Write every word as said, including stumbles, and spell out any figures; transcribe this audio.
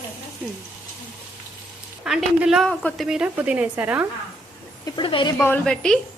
అంటే ఇందులో కొత్తిమీర, పుదీనా వేసారా? ఇప్పుడు వేరే బౌల్ పెట్టి.